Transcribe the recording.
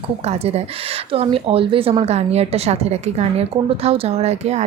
খুব কাজে দেয়। তো আমি অলওয়েজ আমার গার্নিয়ারটা সাথে রাখি। গার্নিয়ার কোথাও যাওয়ার আগে।